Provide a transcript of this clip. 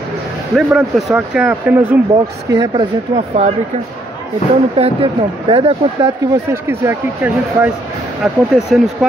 Lembrando, pessoal, que é apenas um box que representa uma fábrica. Então não perde tempo não. Pede a quantidade que vocês quiserem aqui que a gente faz acontecer nos 4.